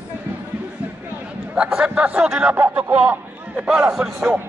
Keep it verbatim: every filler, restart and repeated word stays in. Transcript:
L'acceptation du n'importe quoi n'est pas la solution.